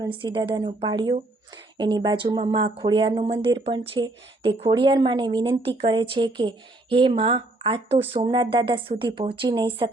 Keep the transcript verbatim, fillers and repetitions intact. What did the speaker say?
રણસી દાદાનો પાળિયો, એની બાજુમાં મા ખોડિયારનું મંદિર પણ છે. તે ખોડિયાર માને વિનંતી કરે છે કે હે મા, આજ તો સોમનાથ દાદા સુધી પહોંચી નહીં શકાય.